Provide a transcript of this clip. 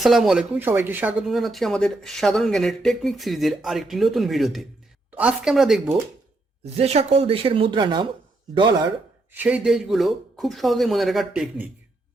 আসসালামু আলাইকুম, সবাইকে স্বাগত জানাচ্ছি আমাদের সাধারণ জ্ঞানের টেকনিক সিরিজের আরেকটি নতুন ভিডিওতে। তো আজকে আমরা দেখব যে সকল দেশের মুদ্রা নাম ডলার, সেই দেশগুলো খুব সহজে মনে রাখার টেকনিক।